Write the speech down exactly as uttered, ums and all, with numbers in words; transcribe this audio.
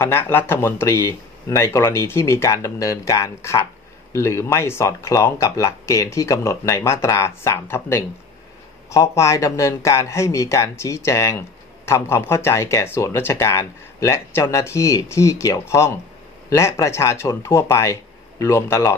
คณะรัฐมนตรีในกรณีที่มีการดำเนินการขัดหรือไม่สอดคล้องกับหลักเกณฑ์ที่กำหนดในมาตรา สามทับหนึ่ง คอควายดำเนินการให้มีการชี้แจงทำความเข้าใจแก่ส่วนราชการและเจ้าหน้าที่ที่เกี่ยวข้อง และประชาชนทั่วไปรวมตลอด